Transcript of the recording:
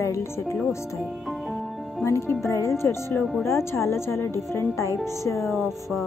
Bridal సెట్లో వస్తాయి. మనకి బ్రైడల్ సెట్స్లో కూడా చాలా చాలా different types of.